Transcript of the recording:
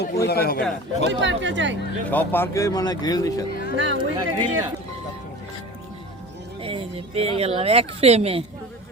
কোনো জায়গায় হবে না। সব পার্কে মানে গ্রিল নিষেধ। এই যে পেয়ে গেলাম এক ফ্রেমে।